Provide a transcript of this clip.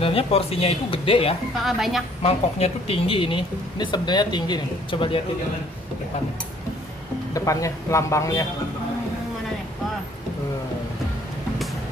Sebenarnya porsinya itu gede ya. Banyak. Mangkoknya tuh tinggi ini. Ini sebenarnya tinggi nih. Coba lihat ini depannya. Depannya, lambangnya. Mana nih? Oh.